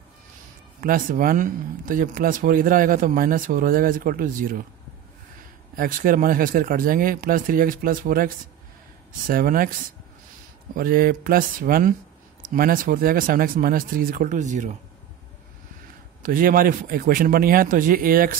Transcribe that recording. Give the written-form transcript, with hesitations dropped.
Plus 1, तो ये plus 4 इधर आएगा तो माइनस 4 हो जाएगा, is equal to 0। X square minus x square cut जाएंगे, plus 3x plus 4x 7x, और ये प्लस 1 माइनस 4 जाएगा 7x minus 3 is equal to 0। तो ये हमारी इक्वेशन बनी है। तो ये ए एक्स।